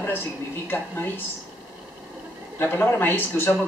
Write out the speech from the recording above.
Significa maíz. La palabra maíz que usamos